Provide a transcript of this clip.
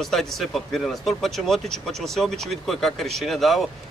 Staviti sve papire na stol pa ćemo otići pa ćemo sve obići, vidjeti ko je kakva rješenja dao.